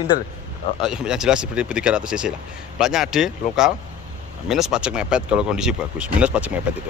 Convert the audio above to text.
Yang jelas 1300 cc lah. Platnya AD lokal, minus pajak mepet kalau kondisi bagus, minus pajak mepet itu.